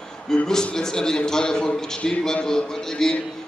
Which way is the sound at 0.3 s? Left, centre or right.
Centre.